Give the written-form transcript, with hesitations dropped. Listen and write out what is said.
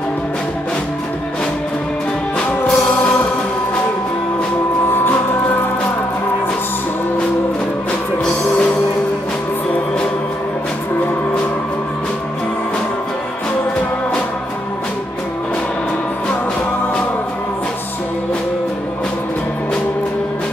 How long have you known? How long has it shown? Forever, forever, forever, ever. How long have you known? How long has it shown? Forever.